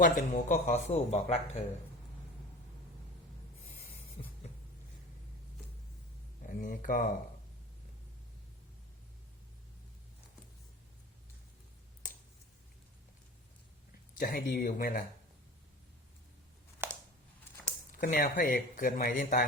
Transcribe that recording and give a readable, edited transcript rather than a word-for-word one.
อ้วนเป็นหมูก็ขอสู้บอกรักเธอ อันนี้ก็ จะให้รีวิวไหมล่ะ ก็แนวพระเอกเกิดใหม่ที่ตาย